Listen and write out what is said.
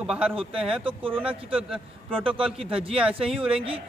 बाहर होते हैं तो कोरोना की तो प्रोटोकॉल की धज्जियां ऐसे ही उड़ेंगी।